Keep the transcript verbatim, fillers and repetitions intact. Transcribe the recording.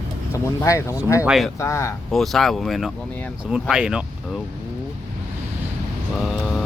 สมุนไพรสมุนไพร สมุนไพร ซ่า โอซ่าบ่แม่นเนาะ บ่แม่น สมุนไพรเนาะเออโอ้เออ